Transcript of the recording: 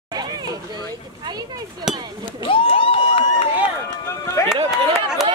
How you guys doing? Get up, get up, get up.